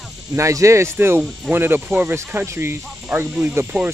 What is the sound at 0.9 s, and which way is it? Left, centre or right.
Speech, right.